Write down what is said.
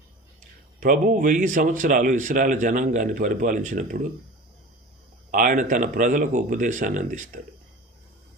ప్రభు 1000 సంవత్సరాలు ఇశ్రాయేలు జనాంగాన్ని పరిపాలించినప్పుడు ఆయన తన ప్రజలకు ఉపదేశాన్ని అందిస్తాడు.